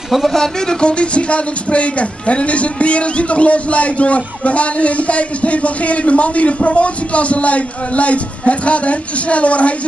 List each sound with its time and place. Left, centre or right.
0.1 s speech: centre
0.4 s speech: centre; by 9.8 s left